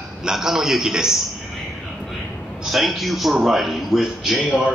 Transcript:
中野行きです。 Thank you for riding with JR.